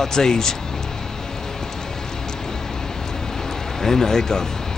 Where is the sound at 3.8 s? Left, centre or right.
Centre.